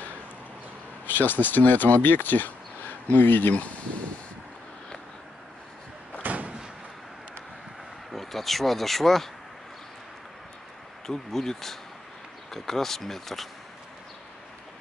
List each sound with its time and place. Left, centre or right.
1.0 s speech: left
6.2 s door: right
8.1 s speech: centre
11.1 s speech: centre